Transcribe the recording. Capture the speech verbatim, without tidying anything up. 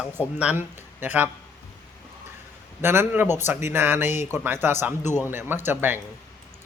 สังคมนั้นนะครับ ดังนั้นระบบศักดินาในกฎหมายตราสามดวงเนี่ยมักจะแบ่ง